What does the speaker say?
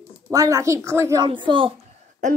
Why do I keep clicking on stuff?